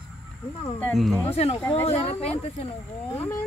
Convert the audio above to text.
No. No se enojó, de repente se enojó.